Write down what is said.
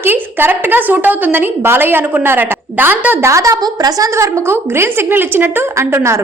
Correct గా suit అవుతుందని బాలయ్య అనుకున్నారట. దాంతో దాదాపు ప్రశాంత్ వర్మకు గ్రీన్ సిగ్నల్ ఇచ్చినట్టు అంటున్నారు.